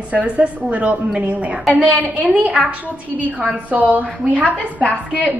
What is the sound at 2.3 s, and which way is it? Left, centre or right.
Speech, right.